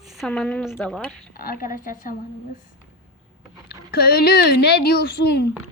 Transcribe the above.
Samanımız da var. Arkadaşlar, samanımız. Köylü, ne diyorsun?